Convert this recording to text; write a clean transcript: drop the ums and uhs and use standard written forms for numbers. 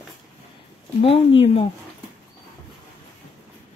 Monument.